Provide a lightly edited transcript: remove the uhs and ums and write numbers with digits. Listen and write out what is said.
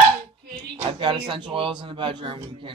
I've got essential oils in the bedroom. You can.